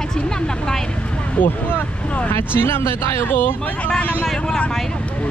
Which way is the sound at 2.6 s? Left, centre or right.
Left.